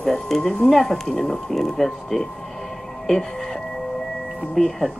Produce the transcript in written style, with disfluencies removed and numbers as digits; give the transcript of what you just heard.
University. There'd never been an open university if we had